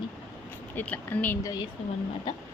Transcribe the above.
ఇట్లా అన్నీ ఎంజాయ్ చేస్తాం అనమాట.